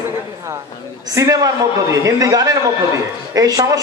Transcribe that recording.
সিনেমার মধ্য দিয়ে, হিন্দি গানের মধ্য দিয়ে। এই।